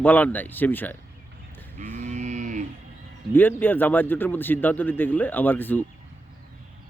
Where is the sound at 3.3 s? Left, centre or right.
Centre.